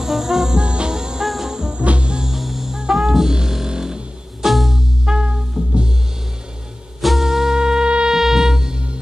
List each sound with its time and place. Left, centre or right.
0.0 s music: centre
1.2 s brass instrument: centre
1.5 s music: centre
1.8 s music: right
2.2 s music: centre; by 5.9 s right
7.0 s music: centre